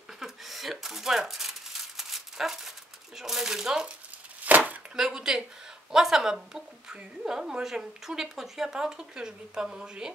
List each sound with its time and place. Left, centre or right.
0.2 s a sound: centre
3.2 s speech: centre
4.5 s chopping: right
4.9 s speech: centre